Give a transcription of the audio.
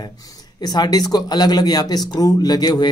इस hard disk को अलग अलग यहाँ पे स्क्रू लगे हुए।